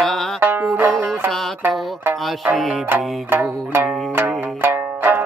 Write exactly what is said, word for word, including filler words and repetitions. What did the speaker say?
たふるさと足びごに。